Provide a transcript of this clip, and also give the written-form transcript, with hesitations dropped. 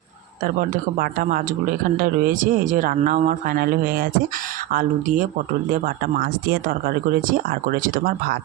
তারপর দেখো বাটা মাছগুলো এখানটায় রয়েছে। এই যে রান্নাও আমার ফাইনালি হয়ে গেছে। আলু দিয়ে, পটল দিয়ে, বাটা মাছ দিয়ে তরকারি করেছি, আর করেছি তোমার ভাত।